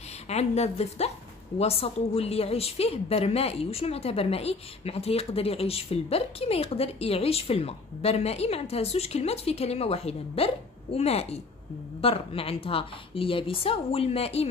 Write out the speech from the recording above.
عندنا الضفدع وسطه اللي يعيش فيه برمائي. وشنو معناتها برمائي؟ معناتها يقدر يعيش في البر كما يقدر يعيش في الماء. برمائي معناتها زوج كلمات في كلمة واحدة، بر ومائي. بر معناتها اليابسة والمائي.